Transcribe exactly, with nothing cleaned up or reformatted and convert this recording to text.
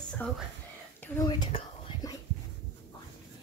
So, don't know where to go. I might.